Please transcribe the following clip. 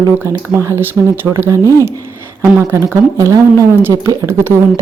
కనక మహాలక్ష్మిని చూడగానే అమ్మ కనకం ఎలా ఉన్నావు అని చెప్పి అడుగుతూ ఉంటారు.